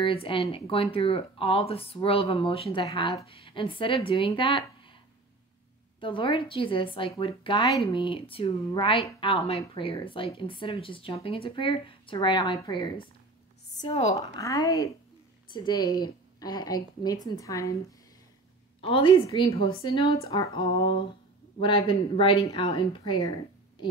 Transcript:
And going through all the swirl of emotions I have, instead of doing that, the Lord Jesus like would guide me to write out my prayers. Like instead of just jumping into prayer, to write out my prayers. So today, I made some time. All these green Post-it notes are all what I've been writing out in prayer.